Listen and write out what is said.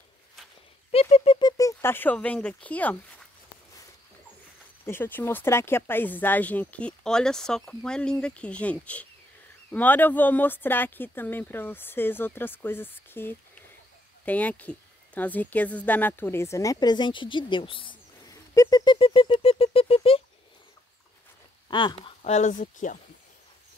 Pi, pi, pi, pi, pi. Tá chovendo aqui, ó. Deixa eu te mostrar aqui a paisagem aqui. Olha só como é lindo aqui, gente. Uma hora eu vou mostrar aqui também pra vocês outras coisas que tem aqui. Então, as riquezas da natureza, né? Presente de Deus. Pi, pi, pi, pi, pi, pi, pi, pi, pi, pi. Ah, olha elas aqui, ó.